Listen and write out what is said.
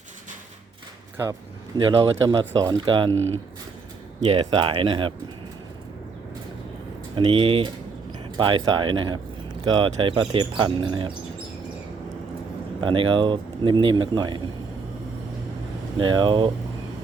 ครับ เดี๋ยวเราก็จะมาสอนการ แหย่สายนะครับ อันนี้ ปลายสายนะครับ ก็ใช้ผ้าเทปพันนะครับ พันให้เขานิ่มๆสักหน่อย แล้ว